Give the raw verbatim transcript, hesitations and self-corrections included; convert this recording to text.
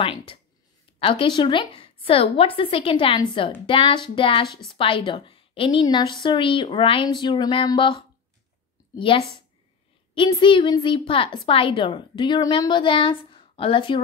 Find. Okay, children. So what's the second answer? Dash dash spider. Any nursery rhymes you remember? Yes. Incy Wincy Spider. Do you remember that? All of you.